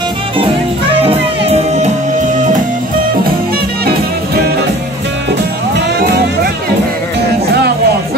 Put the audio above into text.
Sidewalk.